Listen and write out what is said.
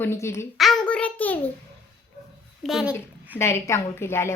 कोणी केली? आंघोळ केली. डायरेक्ट. डायरेक्ट आंघोळ केली आल्या.